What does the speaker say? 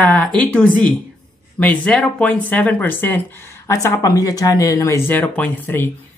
A to Z, may 0.7% at sa Kapamilya Channel na may 0.3.